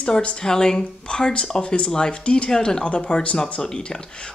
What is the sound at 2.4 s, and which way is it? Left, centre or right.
Speech, left.